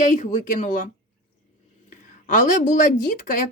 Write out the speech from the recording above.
Я їх викинула. Але була дітка, яка